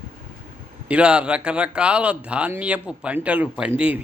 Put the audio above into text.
ఇలా రకరకాల ధాన్యపు పంటలు పండేవి.